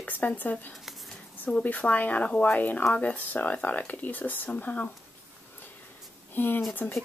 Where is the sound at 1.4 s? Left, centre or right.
Left.